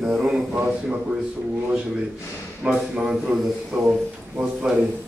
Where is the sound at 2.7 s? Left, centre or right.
Centre.